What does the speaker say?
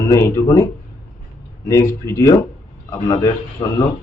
এইটুকুনি। Next video আপনাদের জন্য।